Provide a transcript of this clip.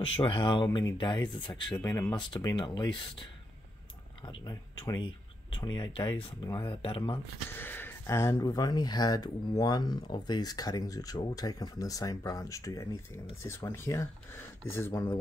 Not sure how many days it's actually been. It must have been at least, I don't know, 20, 28 days, something like that, about a month. And we've only had one of these cuttings, which are all taken from the same branch, do anything, and that's this one here. This is one of the